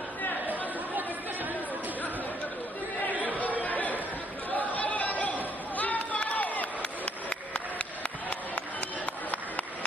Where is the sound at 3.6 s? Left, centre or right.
Left.